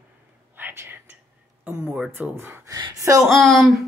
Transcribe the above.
Legend. Immortal. So,